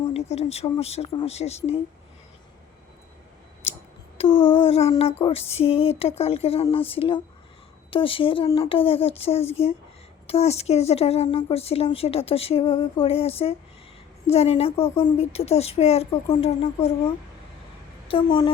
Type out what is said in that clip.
মনে করেন সমস্যার কোনো শেষ নেই। তো রান্না করছি, এটা কালকে রান্না ছিল, তো সে রান্নাটা দেখাচ্ছে আজকে। তো আজকে যেটা রান্না করছিলাম সেটা তো সেভাবে পড়ে আছে, জানি না কখন বিদ্যুৎ আসবে আর কখন রান্না করব। তো মনে।